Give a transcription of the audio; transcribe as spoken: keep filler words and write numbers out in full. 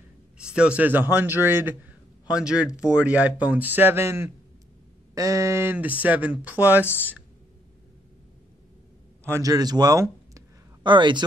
Still says a hundred, hundred forty iPhone seven, and the seven Plus, hundred as well. All right, so